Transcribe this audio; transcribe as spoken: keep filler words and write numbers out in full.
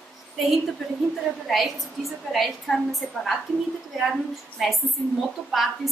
Der hintere, hintere Bereich, also dieser Bereich kann separat gemietet werden. Meistens sind Motto-Partys.